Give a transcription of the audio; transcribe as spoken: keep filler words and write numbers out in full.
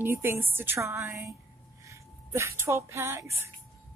New things to try. The twelve packs.